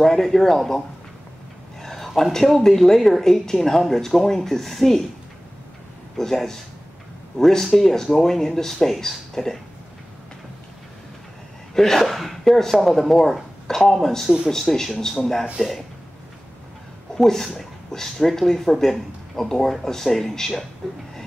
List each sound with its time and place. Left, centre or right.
0.0 s speech: centre
1.8 s a sound: centre
2.3 s speech: centre
6.1 s speech: centre
11.7 s speech: centre
15.6 s speech: centre
17.2 s speech: centre